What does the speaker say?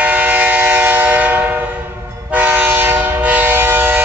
(no speech)